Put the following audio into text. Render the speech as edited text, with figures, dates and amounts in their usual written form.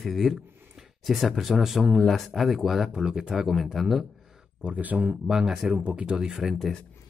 Decidir si esas personas son las adecuadas, por lo que estaba comentando, porque van a ser un poquito diferentes.